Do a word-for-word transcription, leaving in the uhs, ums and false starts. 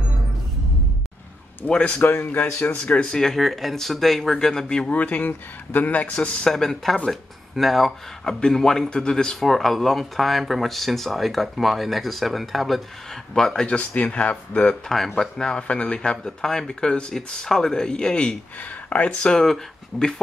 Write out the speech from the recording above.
What is going on, guys? Jens Garcia here, and today we're gonna be rooting the Nexus seven tablet. Now, I've been wanting to do this for a long time, pretty much since I got my Nexus seven tablet, but I just didn't have the time. But now I finally have the time because it's holiday, yay! Alright, so before